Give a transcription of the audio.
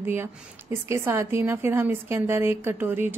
दिया। इसके साथ ही ना फिर हम इसके अंदर एक कटोरी।